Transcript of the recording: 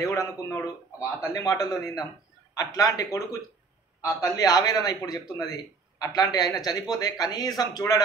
దేవుడు అనుకున్నాడు. ఆ తల్లి మాటల్లో నిందాం. అట్లాంటి కొడుకు ఆ తల్లి ఆవేదన ఇప్పుడు చెప్తున్నది. అట్లాంటి ఆయన చనిపోతే కనీసం చూడడానికి.